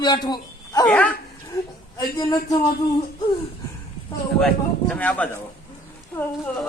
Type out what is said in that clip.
બેઠો. હે? હજી નથી થવાતું. ભાઈ, તમે આ બાજુ આવો.